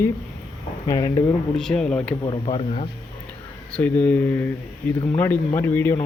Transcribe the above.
நான் ரெண்டு பேரும் பிடிச்சி அதில் வைக்க போகிறோம் பாருங்கள். ஸோ இதுக்கு முன்னாடி இந்த மாதிரி வீடியோ நான்.